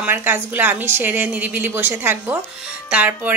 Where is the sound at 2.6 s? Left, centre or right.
Centre.